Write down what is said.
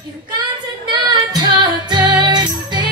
You got to not talk dirty.